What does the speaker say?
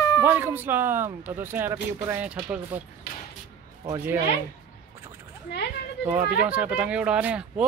वालेकुम सलाम। तो दोस्तों यार अभी ऊपर आए हैं छत पर ऊपर, और ये आए तो अभी जो है पतंगे उड़ा रहे हैं। वो।